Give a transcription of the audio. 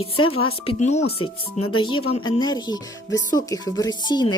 І це вас підносить, надає вам енергії високих, вібраційних.